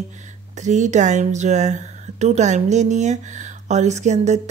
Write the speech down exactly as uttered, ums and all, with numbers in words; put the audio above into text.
Three times जो है to time लेनी है और इसके अंदर।